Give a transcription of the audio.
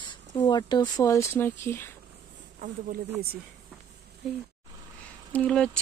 Waterfalls নাকি? আমি তো বলে দিয়েছি। এগুলো হচ্ছে।